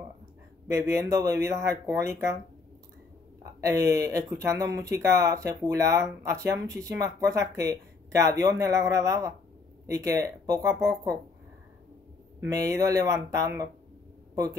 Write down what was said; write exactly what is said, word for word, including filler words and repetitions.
Bebiendo bebidas alcohólicas, eh, escuchando música secular, hacía muchísimas cosas que, que a Dios no le agradaba y que poco a poco me he ido levantando, porque